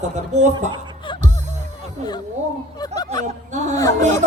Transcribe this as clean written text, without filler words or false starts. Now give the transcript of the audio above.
ตะโบสะ โอ้โหเต็มหน้าเลย มี